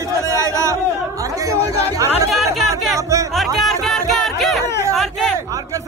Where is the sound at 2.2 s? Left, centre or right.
Centre.